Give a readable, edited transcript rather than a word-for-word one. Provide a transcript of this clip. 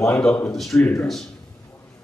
Lined up with the street address.